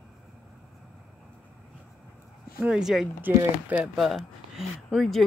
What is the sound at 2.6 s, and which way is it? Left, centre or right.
Speech, centre.